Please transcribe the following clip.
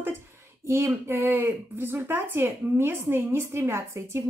И в результате местные не стремятся идти в